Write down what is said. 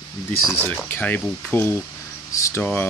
This is a cable pull style.